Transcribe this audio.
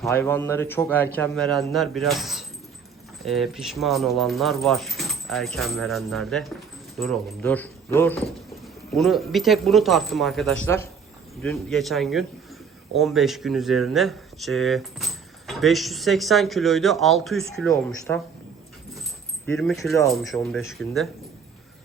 Hayvanları çok erken verenler biraz pişman olanlar var erken verenlerde. Dur oğlum, dur dur. Bunu bir tek bunu tarttım arkadaşlar. Dün geçen gün 15 gün üzerine 580 kiloydu, 600 kilo olmuş tam. 20 kilo almış 15 günde.